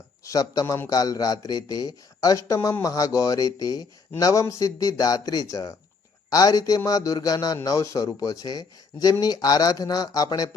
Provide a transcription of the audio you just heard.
સપ્તમમ કાલરાત્રિ તે, અષ્ટમમ મહાગૌરી તે, નવમ સિદ્ધિદાત્રી ચ. આ રીતે માં દુર્ગાના 9 સ્વરૂપો છે, જેમની આરાધના આપણે.